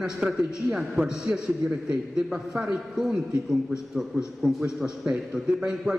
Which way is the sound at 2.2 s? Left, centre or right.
Centre.